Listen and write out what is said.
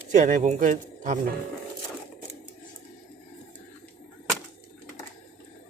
เสื้อในผมเคยทำอยู่